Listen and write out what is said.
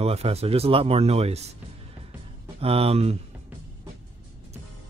A lot faster. There's a lot more noise.